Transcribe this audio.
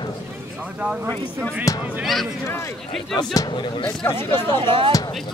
Teďka si dostal.